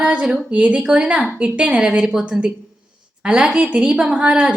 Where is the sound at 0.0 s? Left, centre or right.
Right.